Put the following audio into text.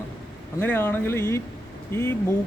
അങ്ങനെയാണെങ്കിൽ ഈ.